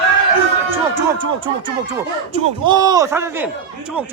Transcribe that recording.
주먹, 주먹, 주먹, 주먹, 주먹, 주먹, 주먹. 오, 사장님, 주먹.